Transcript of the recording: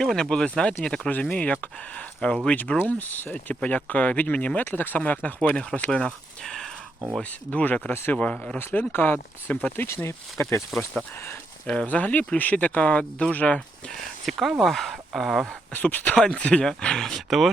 Вони були знайдені, так розумію, як witch brooms, типу як відьмині метли, так само як на хвойних рослинах. Ось, дуже красива рослинка, симпатичний, капець просто. Взагалі, плющі така дуже цікава субстанція, того.